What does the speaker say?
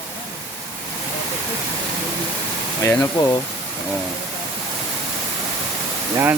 Ayan na po. Oh. Yan.